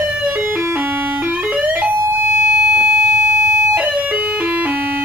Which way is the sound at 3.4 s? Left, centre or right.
Right.